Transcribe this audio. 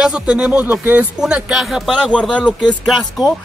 Caso tenemos lo que es una caja para guardar lo que es casco.